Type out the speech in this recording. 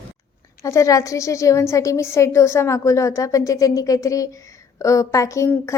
आता रात्रीच्या जेवणसाठी मी सेट डोसा मागवला होता, पण ते त्यांनी काहीतरी पॅकिंग.